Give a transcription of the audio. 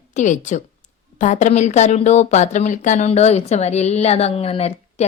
വെച്ചു. പാത്രം വിൽക്കാനുണ്ടോ പാത്രം വിൽക്കാനുണ്ടോ വെച്ച മാതിരി എല്ലാതും അങ്ങനെ നിരത്തി.